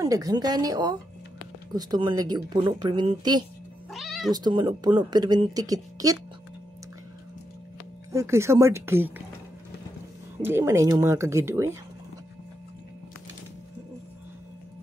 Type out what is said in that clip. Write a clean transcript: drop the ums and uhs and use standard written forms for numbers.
Daghan gani oh. Gusto man lagi og puno perminti. Gusto man og puno perminti kit-kit. Ay, kay samad cake. Di man inyong mga kagid uy.